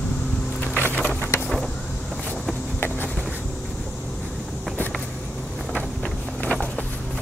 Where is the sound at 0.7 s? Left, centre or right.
Left.